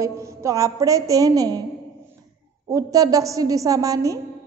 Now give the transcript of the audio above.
તો આપણે તેને ઉત્તર દક્ષિણ દિશામાંની.